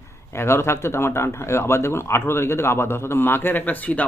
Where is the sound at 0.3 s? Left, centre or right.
Left.